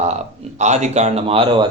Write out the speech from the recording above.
ఆది కాండం 6వ.